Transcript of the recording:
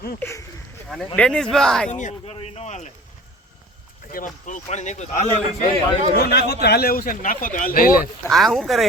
ડેનિસભાઈ. થોડું પાણી નાખો તો હાલે એવું છે. નાખો તો હાલે એવું છે, નાખો તો હાલે. આ શું કરે?